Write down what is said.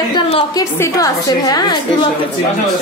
একটা লকেট সেটও আছে ভাইয়া, একটু লকেট।